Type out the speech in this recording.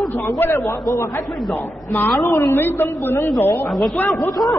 闯过来，我还退走。马路上没灯不能走。我钻胡同。